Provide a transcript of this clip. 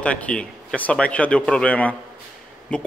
Tá aqui, que essa bike já deu problema no